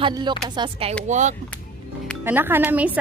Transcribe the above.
Hadlok ka sa skywalk. Anak na mi sa.